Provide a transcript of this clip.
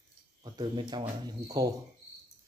Còn từ bên trong là hùng khô.